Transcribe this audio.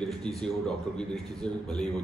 दृष्टि से हो, डॉक्टर की दृष्टि से, भले ही वो।